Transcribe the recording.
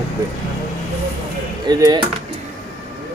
এই যে।